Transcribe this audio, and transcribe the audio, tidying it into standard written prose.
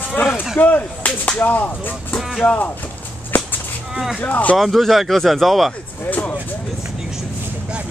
Good, good. Good job. Good job. Good job. Komm, durchhalten, Christian, sauber.